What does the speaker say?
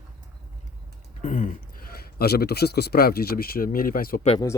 A żeby to wszystko sprawdzić, żebyście mieli Państwo pewność,